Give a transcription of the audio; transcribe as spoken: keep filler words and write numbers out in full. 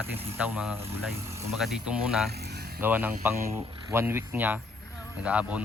Ating sitaw, mga kagulay. Kumbaga dito muna, gawa ng pang one week niya, nag-aabono.